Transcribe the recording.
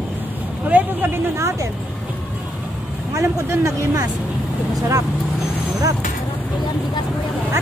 Wala ibig sabihin nun ate. Ang alam ko doon nagimas. Masarap. Masarap. Sarap po yan, bigas po yan.